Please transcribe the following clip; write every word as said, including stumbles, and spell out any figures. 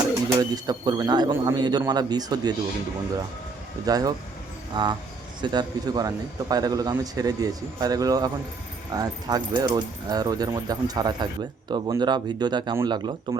ইঁদুরে ডিস্টার্ব করবে না, এবং আমি ইঁদুর মারা বিষও দিয়ে দেবো কিন্তু বন্ধুরা। তো যাই হোক, সেটা আর কিছু করার নেই। তো পায়রাগুলোকে আমি ছেড়ে দিয়েছি, পায়রাগুলো এখন থাকবে রোদ রোদের মধ্যে এখন ছাড়া থাকবে। তো বন্ধুরা, ভিডিওটা কেমন লাগলো তোমরা।